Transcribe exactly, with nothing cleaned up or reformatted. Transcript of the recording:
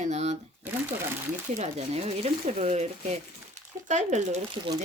이름표가 많이 필요하잖아요. 이름표를 이렇게 색깔별로 이렇게 보내.